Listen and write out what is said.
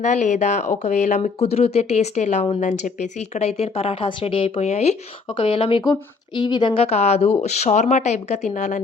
లేదా, ఒకవేళ మీకు కుదిరితే టేస్ట్ ఎలా ఉందని చెప్పేసి. ఇక్కడైతే పరాఠాస్ రెడీ అయిపోయాయి. ఒకవేళ మీకు ఈ విధంగా కాదు షార్మా టైప్గా తినాలని.